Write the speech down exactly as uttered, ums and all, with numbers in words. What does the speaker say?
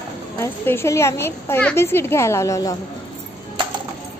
आणि स्पेशली आम्ही पहिले बिस्किट घ्यायला आलेलो आहोत.